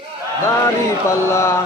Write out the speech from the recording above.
দাড়ি পাল্লা।